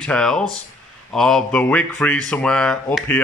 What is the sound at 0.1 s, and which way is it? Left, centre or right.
A man's voice, centre.